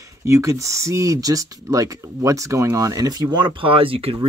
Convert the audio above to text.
You could see just like what's going on. And if you want to pause, you could